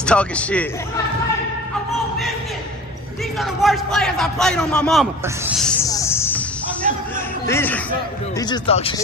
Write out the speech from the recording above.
Talking shit. I won't miss it. These are the worst players I played on my mama. He just talking shit.